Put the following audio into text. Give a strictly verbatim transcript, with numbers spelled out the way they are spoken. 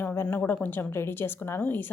వెన్న కూడా కొంచెం రెడీ చేసుకున్నాను. ఈ.